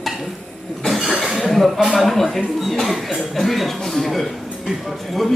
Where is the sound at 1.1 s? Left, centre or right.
Centre.